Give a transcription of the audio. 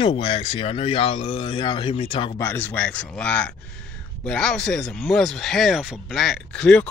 Wax here. I know y'all hear me talk about this wax a lot, but I would say it's a must-have for black clear.